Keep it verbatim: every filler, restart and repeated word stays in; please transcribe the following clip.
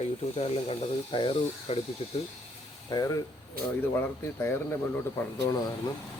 YouTube ചാനലിലും കണ്ടത് tyre ഘടിപ്പിച്ചിട്ട് tyre ഇത് വളർത്തി ടയറിന്റെ മുകളിലോട്ട് പടർത്തണമായിരുന്നു.